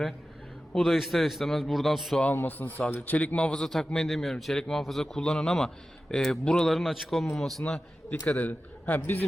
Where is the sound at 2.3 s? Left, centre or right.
Left.